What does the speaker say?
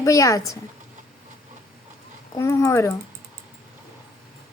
Бояться. Кому говорю?